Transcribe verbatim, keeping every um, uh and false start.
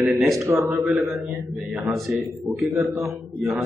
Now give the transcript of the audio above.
मैंने next corner पे लगानी है, मैं यहाँ से ओके करता हूँ। यहाँ।